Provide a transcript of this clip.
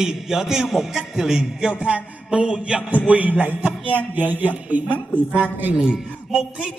Vợ thiêu một cắt thì liền kêu than, bù giận thì quỳ lạy thắp nhang, vợ giận bị mắng bị phan ngay liền. Một khi.